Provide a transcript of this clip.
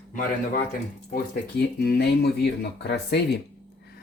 Маринувати ось такі неймовірно красиві.